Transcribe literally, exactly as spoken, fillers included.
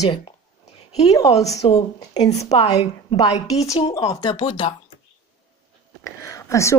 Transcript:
He also inspired by teaching of the Buddha.